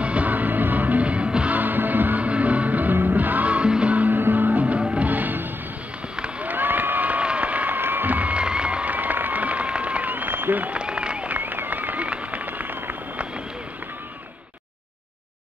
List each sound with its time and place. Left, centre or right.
0.0 s music: right
1.6 s music: right
2.2 s music: right
6.4 s crowd: right
10.1 s applause: right
10.8 s applause: centre
11.3 s a sound: right